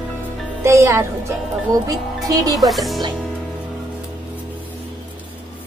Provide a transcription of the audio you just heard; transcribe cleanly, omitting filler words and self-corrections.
तैयार हो जाएगा, वो भी 3D butterfly.